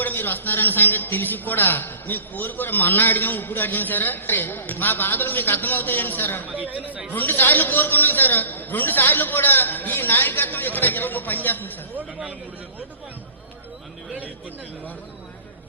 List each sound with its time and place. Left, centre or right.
0.0 s a man's voice: left
6.5 s speech: right
7.1 s a man's voice: left